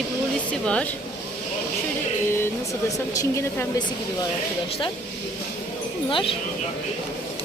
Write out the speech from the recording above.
Rolisi var. Şöyle nasıl desem çingene pembesi gibi var arkadaşlar. Bunlar.